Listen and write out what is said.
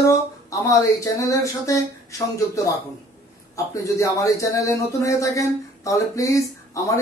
আমার এই চ্যানেলের সাথে সংযুক্ত রাখুন। আপনি যদি আমার এই চ্যানেলে নতুন হয়ে থাকেন তাহলে প্লিজ আমার